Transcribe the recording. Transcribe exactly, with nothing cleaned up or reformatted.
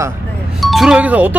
네. 주로 여기서 어떤